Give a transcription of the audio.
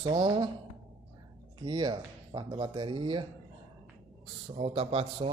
Som. Aqui, ó, parte da bateria. A outra parte do som.